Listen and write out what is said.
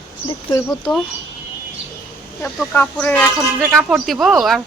দেখতে হইব তো এত কাপড়ের, এখন যে কাপড় দিব আর।